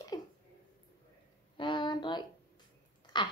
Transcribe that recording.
Go. And like that.